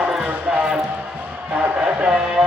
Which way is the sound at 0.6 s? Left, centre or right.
Centre.